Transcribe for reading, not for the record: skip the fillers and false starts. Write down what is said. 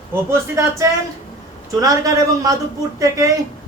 উপস্থিত আছেন চুনারঘাট এবং মাধবপুর থেকে।